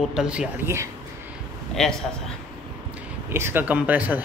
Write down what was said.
बोतल सी आ रही है ऐसा सा, इसका कंप्रेसर।